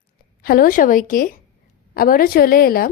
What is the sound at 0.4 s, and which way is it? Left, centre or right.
Speech, left.